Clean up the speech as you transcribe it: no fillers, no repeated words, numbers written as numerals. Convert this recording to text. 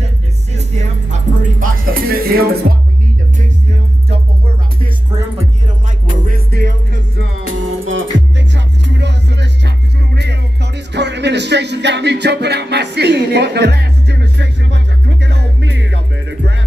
The system, a pretty box to fit them is what we need to fix them. Dump them where I fish from, forget them like where is them? Cause they chop screwed us, so let's chop screw them. Cause this current administration got me jumping out my skin. But the last demonstration, bunch of crooked old men. Y'all better grab.